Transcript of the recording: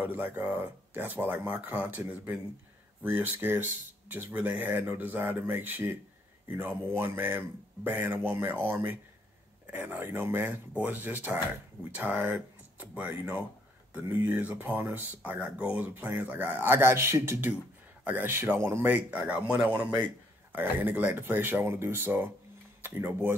Like, that's why, like, my content has been real scarce. Just really ain't had no desire to make shit. You know, I'm a one-man band, a one-man army. And, you know, man, boys just tired. We tired, but, you know, the new year's upon us. I got goals and plans. I got shit to do. I got shit I want to make. I got money I want to make. I got intergalactic play shit I want to do. So, you know, boys.